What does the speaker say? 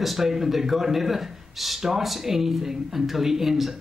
The statement that God never starts anything until he ends it.